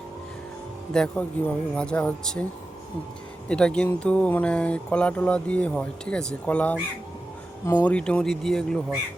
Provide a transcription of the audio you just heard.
দেখো কীভাবে ভাজা হচ্ছে। এটা কিন্তু মানে কলা টলা দিয়ে হয়, ঠিক আছে, কলা মৌরি টৌরি দিয়ে এগুলো হয়।